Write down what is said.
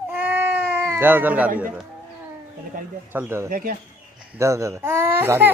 दे चल गाड़ी दे दे। चल दे दे। दे दे दे गाड़ी।